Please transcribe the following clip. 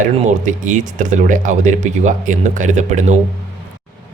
അരുൺ മൂർത്തി ഈ ചിത്രത്തിലൂടെ അവതരിപ്പിക്കുക എന്ന് കരുതപ്പെടുന്നു.